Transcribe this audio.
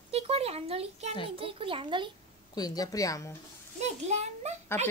Dei coriandoli, che hanno dei coriandoli. Quindi apriamo. Le glam.